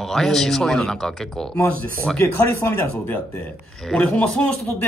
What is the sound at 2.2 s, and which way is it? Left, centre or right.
Speech, left.